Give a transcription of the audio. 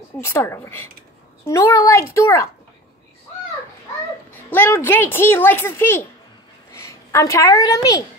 Start over. Nora likes Dora. Little JT likes his pee. I'm tired of me.